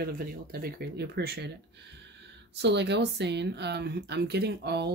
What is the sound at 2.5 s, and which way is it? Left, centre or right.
Speech, right.